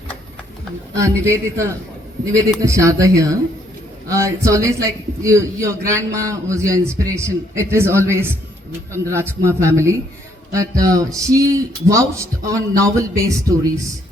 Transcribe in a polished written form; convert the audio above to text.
Nivedita Sharda here. It's always like your grandma was your inspiration. It is always from the Rajkumar family. But she vouched on novel-based stories.